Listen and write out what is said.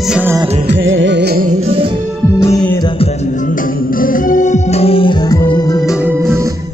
संसार है मेरा तन मेरा मन।